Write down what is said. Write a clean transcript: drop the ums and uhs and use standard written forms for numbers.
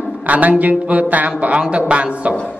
អាហ្នឹងយើងធ្វើតាមព្រះអង្គទៅបានសុខ។